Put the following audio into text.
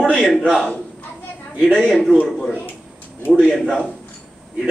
ஊடு என்றால் இடை என்று ஒரு பொருள். ஊடு என்றால்.